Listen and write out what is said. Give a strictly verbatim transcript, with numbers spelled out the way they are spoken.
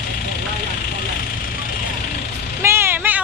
แม่แม่เอา